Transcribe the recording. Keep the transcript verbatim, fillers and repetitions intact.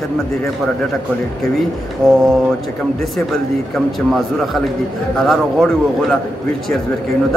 خدمت دغه پر data collect کوي او چې کوم disable دي، کوم چې معذوره خلک دي، هغه غواړي وغوله wheel chairs ورکوي. نو.